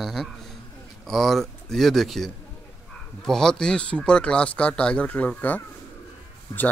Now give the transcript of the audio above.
हैं। और ये देखिए बहुत ही सुपर क्लास का टाइगर कलर का।